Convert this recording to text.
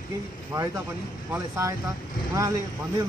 केही भए तापनि उहाँलाई सहायता उहाँले भन्दै।